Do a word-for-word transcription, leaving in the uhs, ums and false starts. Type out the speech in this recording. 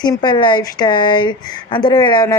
Simple lifestyle. අඳුර වෙලා.